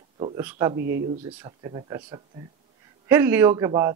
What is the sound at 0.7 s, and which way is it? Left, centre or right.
Speech, right.